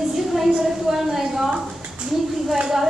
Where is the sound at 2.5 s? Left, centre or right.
Centre.